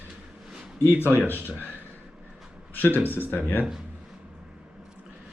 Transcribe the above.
I co jeszcze? Przy tym systemie.